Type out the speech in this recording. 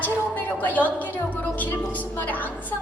새로운 매력과 연기력으로 길복순말의 앙상.